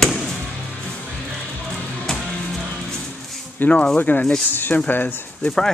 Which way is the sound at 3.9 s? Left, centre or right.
Left.